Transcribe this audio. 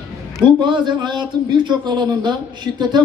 Bu bazen hayatın birçok alanında şiddete